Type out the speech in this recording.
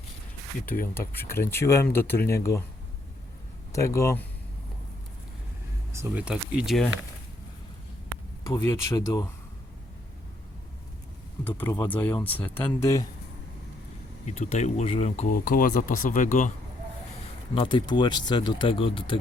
I tu ją tak przykręciłem do tylniego tego. Sobie tak idzie powietrze doprowadzające tędy. I tutaj ułożyłem koło koła zapasowego na tej półeczce do tego.